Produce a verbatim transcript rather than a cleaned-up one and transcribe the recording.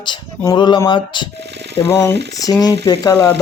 মোরলা মাছ এবং শিঙি, পেকালা।